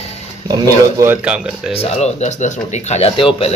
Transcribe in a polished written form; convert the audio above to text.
Mummy लोग बहुत काम करते हैं। सालो 10-10 रोटी खा जाते हो पहले।